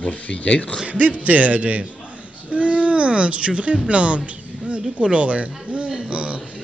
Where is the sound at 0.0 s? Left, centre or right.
Left.